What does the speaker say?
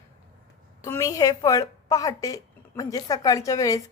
तुम्ही हे फळ पहाटे म्हणजे सकाळच्या वेळेस.